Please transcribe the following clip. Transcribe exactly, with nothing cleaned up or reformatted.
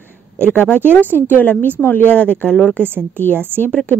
El caballero sintió la misma oleada de calor que sentía siempre que